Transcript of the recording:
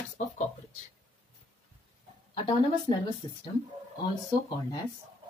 Of cockroach. Autonomous nervous system, also called as